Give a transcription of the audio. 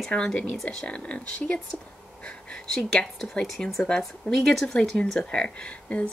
Talented musician, and she gets to play tunes with us. We get to play tunes with her. It is